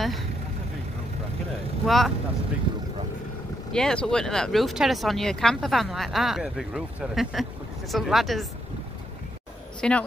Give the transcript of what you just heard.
That's a big roof rack, isn't it? What? That's a big roof rack. Yeah, that's what went to that roof terrace on your camper van like that. Get a big roof terrace. Some ladders. So you know.